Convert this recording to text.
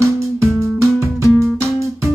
(no speech)